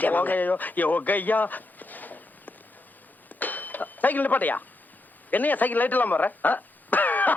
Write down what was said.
யோகையா. Cycle நிப்பாட்டியா? என்னையா cycle light எல்லாம் போற?